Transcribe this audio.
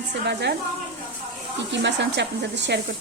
বাজার কি কি মাছ আনছে আপনাদের সাথে শেয়ার করতে।